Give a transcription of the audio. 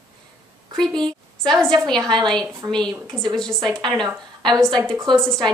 Creepy. So that was definitely a highlight for me because it was just like, I don't know, I was like the closest I